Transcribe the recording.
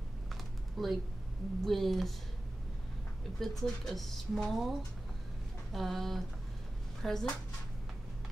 Like, with, if it's like a small present.